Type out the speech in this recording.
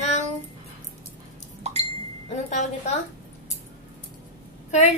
Ng, anong tawag nito? Curly.